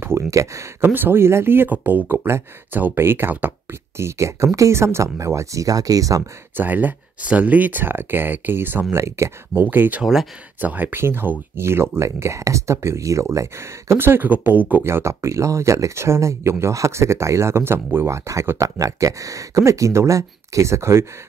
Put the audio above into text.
嘅。咁所以咧呢一個佈局咧就比較特別啲嘅。咁機芯就唔係話自家機芯，就係咧 Sellita 嘅機芯嚟嘅，冇記錯咧就係編號260嘅 SW260。咁所以佢個佈局又特別啦，日曆窗咧用咗黑色嘅底啦，咁就唔會話太過突兀嘅。咁你見到咧，其實佢